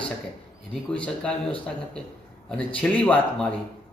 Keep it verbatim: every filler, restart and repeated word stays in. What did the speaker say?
શકે એની કોઈ સરકાર વ્યવસ્થા નથી. અને છેલ્લી વાત મારી.